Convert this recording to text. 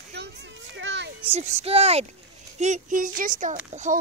Don't subscribe. Subscribe. He's just a whole.